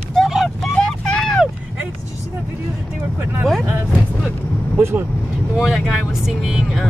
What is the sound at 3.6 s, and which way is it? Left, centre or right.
Vehicle, right.